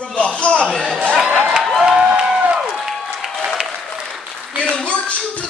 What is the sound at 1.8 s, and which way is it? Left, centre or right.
Crowd, right.